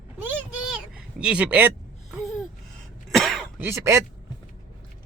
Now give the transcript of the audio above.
21 21.